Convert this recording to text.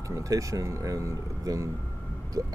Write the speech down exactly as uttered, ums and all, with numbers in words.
Documentation, and then the